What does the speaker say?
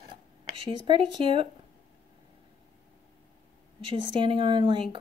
She's pretty cute. She's standing on like